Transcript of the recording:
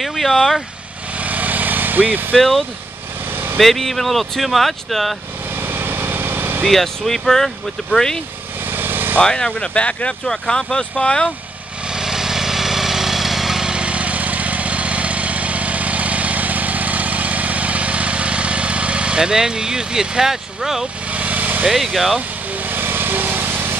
Here we are. We filled, maybe even a little too much, the sweeper with debris. All right, now we're going to back it up to our compost pile. And then you use the attached rope. There you go.